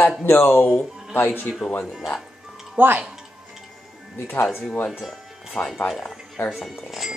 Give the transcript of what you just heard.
No, buy a cheaper one than that. Why? Because we want to find buy that or something. I don't